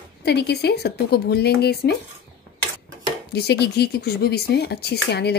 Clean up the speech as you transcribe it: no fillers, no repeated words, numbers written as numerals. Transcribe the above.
तरीके से सत्तू को भून लेंगे इसमें, जिससे कि घी की खुशबू भी इसमें अच्छी से आने लगे।